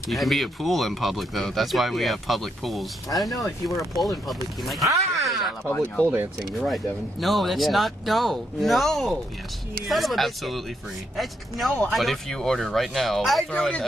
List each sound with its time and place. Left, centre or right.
0.1 s speech: centre
5.2 s a sound: centre
5.7 s speech: centre
6.6 s speech: centre